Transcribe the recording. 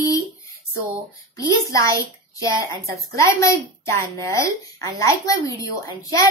So please like, share and subscribe my channel and like my video and share.